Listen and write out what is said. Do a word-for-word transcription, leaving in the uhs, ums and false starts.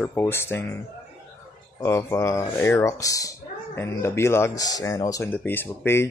Posting of uh, the Aerox in the vlogs and also in the Facebook page.